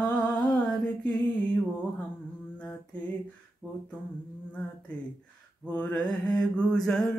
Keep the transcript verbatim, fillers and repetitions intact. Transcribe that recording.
की, वो हम न थे वो तुम न थे, वो रह गुजर।